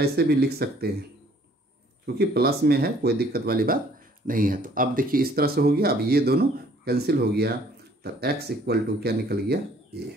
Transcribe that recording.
ऐसे भी लिख सकते हैं क्योंकि प्लस में है, कोई दिक्कत वाली बात नहीं है। तो अब देखिए इस तरह से हो गया। अब ये दोनों कैंसिल हो गया, तब x equal to क्या निकल गया, ए।